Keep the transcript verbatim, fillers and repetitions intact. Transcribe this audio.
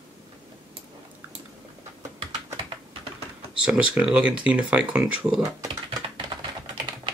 So I'm just going to log into the UniFi Control app.